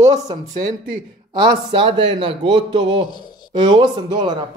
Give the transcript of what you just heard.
8 centi, a sada je na gotovo 8 dolara.